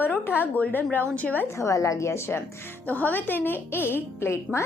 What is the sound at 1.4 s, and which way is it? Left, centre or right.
A woman's voice, left.